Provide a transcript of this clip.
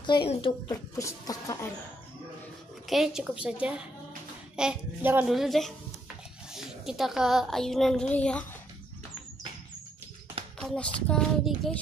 Oke, untuk perpustakaan. Oke, cukup saja. Jangan dulu deh. Kita ke ayunan dulu ya. Panas sekali guys.